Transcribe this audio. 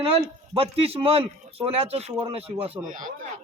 32 मन सोन्याचं सुवर्ण सिंहासन होतं.